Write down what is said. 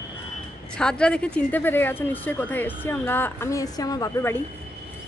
ছাদটা দেখে চিনতে পেরে গেছো নিশ্চয়ই কোথায় এসেছি আমরা। আমি এসেছি আমার বাপের বাড়ি।